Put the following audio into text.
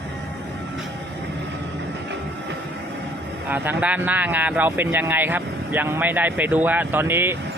ทางด้านหน้างานเราเป็นยังไงครับ ยังไม่ได้ไปดูฮะตอนนี้